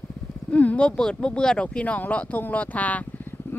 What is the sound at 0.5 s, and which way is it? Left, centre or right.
Speech, left.